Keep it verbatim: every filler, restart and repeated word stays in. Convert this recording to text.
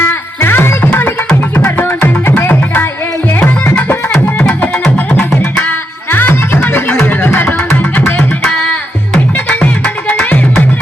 நாளைக்கு கொலிக்க மினிக்கு வரும் தங்க தேருடா. ஏ ஏ நகர நகர நகர நகர நகர நகரடா. நாளைக்கு கொலிக்க மினிக்கு வரும் தங்க தேருடா. திண்டுக்கல்லு திண்டுக்கல்லு.